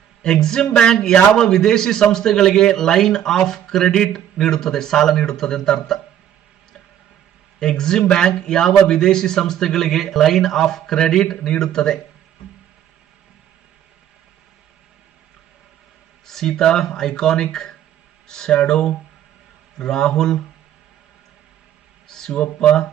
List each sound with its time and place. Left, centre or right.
0.2 s a man's voice: centre
7.6 s a man's voice: centre
16.2 s a man's voice: centre
22.0 s a sound: centre
22.6 s speech: left